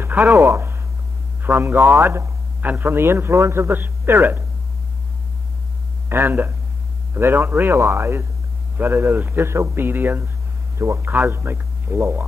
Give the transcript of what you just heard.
Cut off from God and from the influence of the Spirit. And they don't realize that it is disobedience to a cosmic law.